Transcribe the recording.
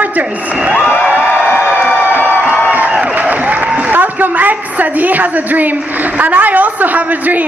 Supporters. Malcolm X said he has a dream, and I also have a dream.